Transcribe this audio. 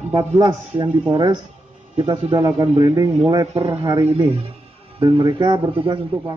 14 yang di Polres kita sudah lakukan branding mulai per hari ini dan mereka bertugas untuk.